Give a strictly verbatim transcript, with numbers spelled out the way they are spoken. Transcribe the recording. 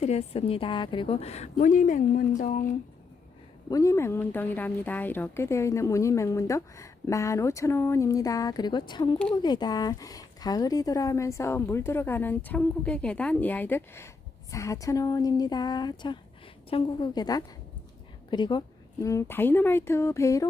드렸습니다. 그리고 무늬 맥문동, 무늬 맥문동이랍니다. 이렇게 되어 있는 무늬 맥문동 만 오천 원입니다. 그리고 천국의 계단, 가을이 돌아오면서 물 들어가는 천국의 계단, 이 아이들 사천 원입니다. 천국의 계단. 그리고 음, 다이너마이트 베이로.